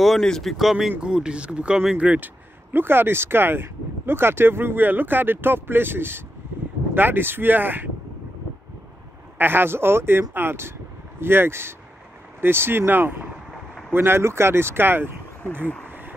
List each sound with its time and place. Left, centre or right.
0.0 s speech: centre; by 7.9 s right
9.4 s speech: right
15.6 s speech: left